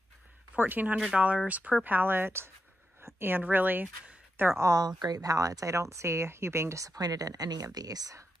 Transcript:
$1,400 per palette, and really, they're all great palettes. I don't see you being disappointed in any of these.